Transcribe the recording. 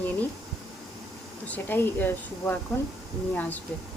নিয়ে নিই, তো সেটাই শুভ এখন নিয়ে আসবে।